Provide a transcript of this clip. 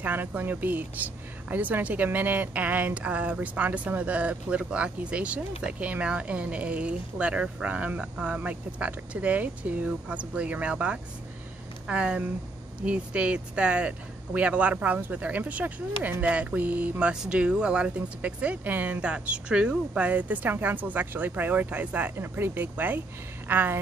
Town of Colonial Beach. I just want to take a minute and respond to some of the political accusations that came out in a letter from Mike Fitzpatrick today to possibly your mailbox. He states that we have a lot of problems with our infrastructure and that we must do a lot of things to fix it, and that's true, but this town council has actually prioritized that in a pretty big way. And